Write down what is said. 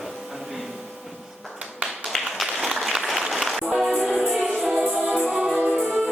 Андрій.